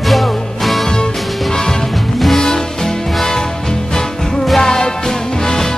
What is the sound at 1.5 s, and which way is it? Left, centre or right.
Music, centre.